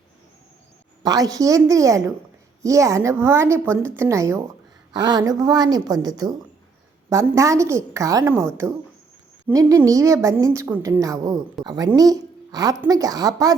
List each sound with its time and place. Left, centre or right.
1.0 s a woman's voice: centre
9.5 s a woman's voice: centre